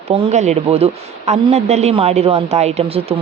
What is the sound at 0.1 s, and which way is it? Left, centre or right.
Speech, right.